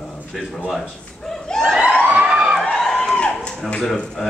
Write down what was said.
Days of Our Lives. And I was at a